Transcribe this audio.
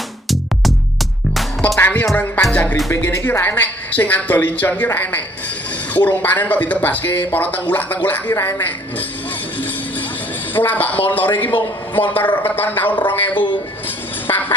Petani ana ing Panjang Gribing kene iki ora enek sing adol ijon ki ora enek. Urung panen kok ditebaske para tengkulak-tengkulak ki ora enek. Mula mbak montore iki mung montor weton tahun 2004.